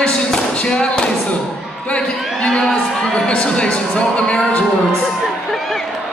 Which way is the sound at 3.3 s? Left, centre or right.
Left.